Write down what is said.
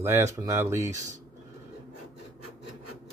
Last but not least,